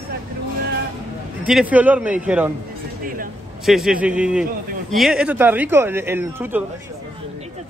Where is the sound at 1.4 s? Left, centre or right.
Centre.